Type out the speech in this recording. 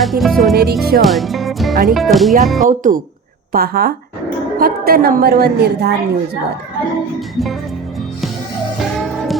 सोनेरी क्षण आणि करूया कौतुक. पहा फक्त नंबर 1 निर्धार न्यूजवर.